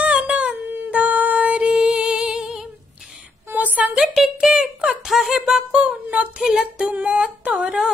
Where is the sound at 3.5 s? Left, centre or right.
Right.